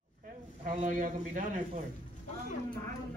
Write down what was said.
Okay. How long y'all gonna be down there for? I don't